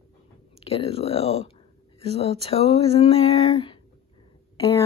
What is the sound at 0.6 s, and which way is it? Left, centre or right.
A woman's voice, left.